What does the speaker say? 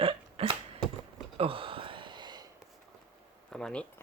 โอ้ ประมาณนี้